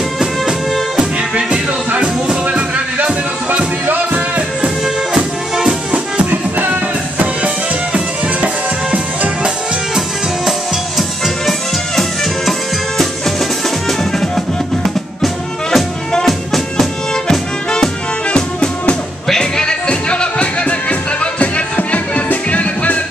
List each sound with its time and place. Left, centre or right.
0.2 s music: centre
1.3 s music: right
2.4 s music: right
3.8 s music: right
6.6 s music: right
8.9 s music: right
11.0 s music: centre
12.0 s music: centre
15.2 s music: centre
18.3 s music: left
19.9 s music: left